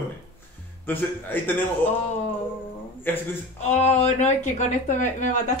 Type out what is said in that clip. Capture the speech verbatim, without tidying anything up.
Entonces ahí tenemos. Oh. Así que Oh, no, es que con esto me, me mataste.